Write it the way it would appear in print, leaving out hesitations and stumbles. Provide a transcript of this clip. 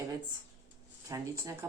Evet. Kendi içine.